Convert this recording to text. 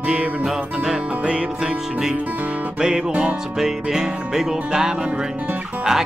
Give her nothing that my baby thinks she needs. My baby wants a baby and a big old diamond ring. I